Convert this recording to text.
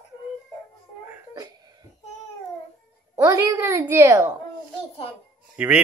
What are you gonna do? You read?